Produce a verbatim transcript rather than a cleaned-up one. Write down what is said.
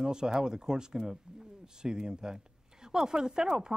And also, how are the courts gonna see the impact? Well, for the federal